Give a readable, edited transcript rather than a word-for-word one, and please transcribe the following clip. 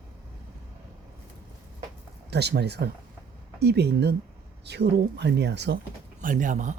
다시 말해서 입에 있는 혀로 말미암아.